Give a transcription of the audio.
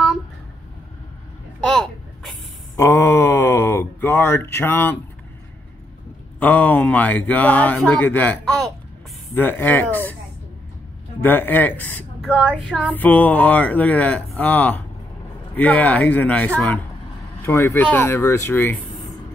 X. Oh, Garchomp. Oh my God, look at that. X. The X. The X. Garchomp. Full art. Look at that. Oh, yeah, he's a nice one. 25th anniversary.